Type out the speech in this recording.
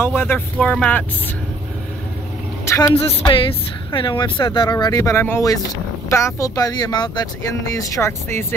All-weather floor mats, tons of space. I know I've said that already, but I'm always baffled by the amount that's in these trucks these